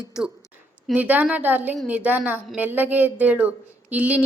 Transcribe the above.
ನಿಧಾನ ಡಾರ್ಲಿಂಗ್, ನಿಧಾನ, ಮೆಲ್ಲಗೆ ಎದ್ದೇಳು. ಇಲ್ಲಿ.